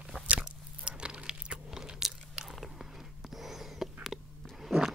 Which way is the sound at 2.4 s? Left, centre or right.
Centre.